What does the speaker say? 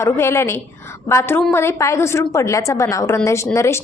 दारू प्यायल्याने बाथरूममध्ये पाय घसरून पडल्याचा बनाव नरेश.